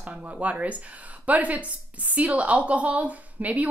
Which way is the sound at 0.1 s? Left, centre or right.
Right.